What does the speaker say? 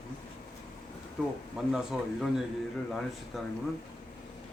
또 만나서 이런 얘기를 나눌 수 있다는 것은.